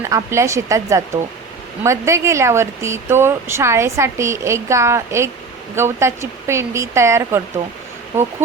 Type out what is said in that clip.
आपल्या शेतात जातो. मध्ये गेल्यावरती तो शाळेसाठी एक गवताची पेंडी तयार करतो व खूप.